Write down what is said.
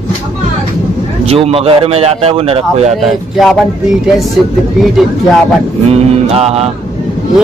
जो मगहर में जाता है वो नरक को जाता है। 51 पीठ है, सिद्ध पीठ 51। हाँ।